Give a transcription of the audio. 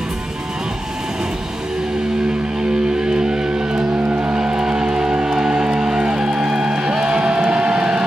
(no speech)